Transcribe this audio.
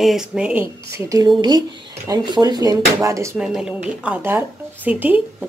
इसमें एक सीटी लूँगी and full flame के बाद इसमें मैं लूँगी आधा सीटी।